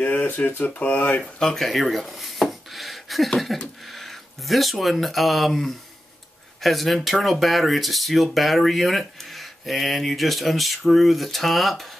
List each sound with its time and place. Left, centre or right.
0.0 s speech: left
1.2 s speech: centre